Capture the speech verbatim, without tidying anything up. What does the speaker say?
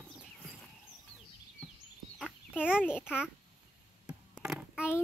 Pero lita.